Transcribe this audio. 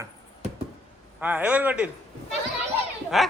ఎవరు కొట్టిరు?